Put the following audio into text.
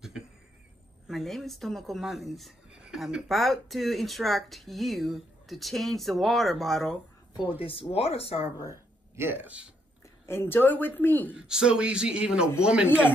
My name is Tomoko Mullins. I'm about to instruct you to change the water bottle for this water server. Yes. Enjoy with me. So easy, even a woman can